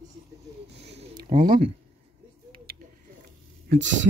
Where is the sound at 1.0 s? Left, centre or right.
Right.